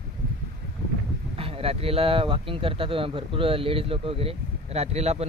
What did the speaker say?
रात्रीला वॉकिंग करतात भरपूर लेडीज लोक वगैरे रात्रीला पण.